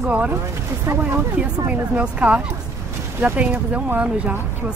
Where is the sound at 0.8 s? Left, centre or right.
Right.